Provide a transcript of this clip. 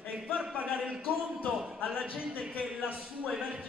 E far pagare il conto alla gente che lassù ai vertici.